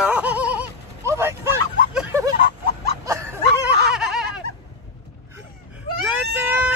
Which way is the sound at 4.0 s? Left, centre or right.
Centre.